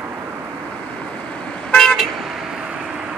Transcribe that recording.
(no speech)